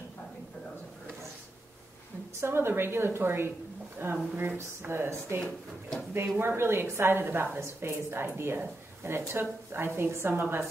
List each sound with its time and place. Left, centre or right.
2.4 s a woman's voice: right